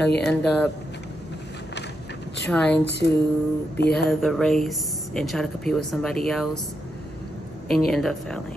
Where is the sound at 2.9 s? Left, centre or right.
Left.